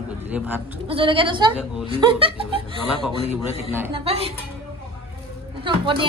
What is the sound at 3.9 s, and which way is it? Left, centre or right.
Speech, centre.